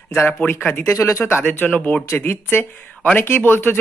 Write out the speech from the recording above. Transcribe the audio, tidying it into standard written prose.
যারা পরীক্ষা দিতে চলেছো তাদের জন্য বোর্ড যে দিচ্ছে। অনেকেই বলতো যে